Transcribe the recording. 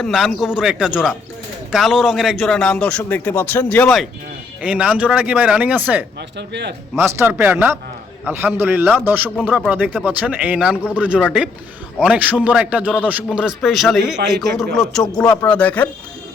নান কবুতর একটা জোড়া, কালো রঙের এক জোড়া নান দর্শক দেখতে পাচ্ছেন। জিয়া ভাই, এই নান জোড়াটা কি ভাই রানিং আছে? Master pair. Master pair না? আলহামদুলিল্লাহ। দর্শক বন্ধুরা, আপনারা দেখতে পাচ্ছেন এই নান কবুতরের জোড়াটি অনেক সুন্দর একটা জোড়া। দর্শক বন্ধুরা, স্পেশালি এই কবুতরগুলোর চোখগুলো আপনারা দেখেন।